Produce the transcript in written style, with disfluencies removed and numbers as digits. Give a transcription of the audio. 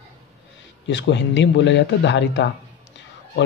जिसको हिंदी में बोला जाता है धारिता। और।